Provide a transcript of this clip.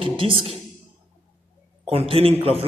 Disc containing.